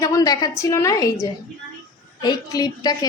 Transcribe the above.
যখন দেখাচ্ছিল না, এই যে এই ক্লিপটা।